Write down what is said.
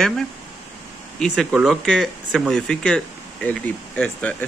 Y se coloque, se modifique el DIP. Esta.